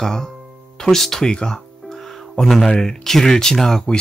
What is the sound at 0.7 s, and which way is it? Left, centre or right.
Music, centre.